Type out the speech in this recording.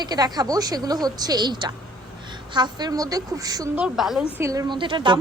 দেখাবো সেগুলো হচ্ছে এইটা হাফের মধ্যে খুব সুন্দর ব্যালেন্স হিলের মধ্যে। এটার দাম?